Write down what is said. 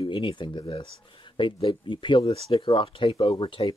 Anything to this. You peel this sticker off, tape over, tape.